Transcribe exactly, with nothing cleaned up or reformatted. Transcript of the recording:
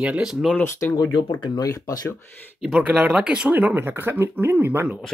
No los tengo yo porque no hay espacio y porque la verdad que son enormes. La caja, miren mi mano, o sea,